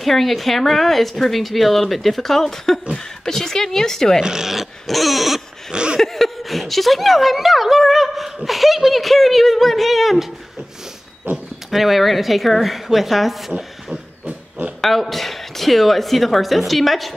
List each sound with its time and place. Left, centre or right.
0.0 s speech: centre
4.2 s speech: centre
5.7 s a sound: centre
5.9 s a woman's voice: centre
11.7 s speech: centre
14.8 s speech: centre